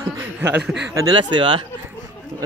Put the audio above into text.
Madulas, di ba?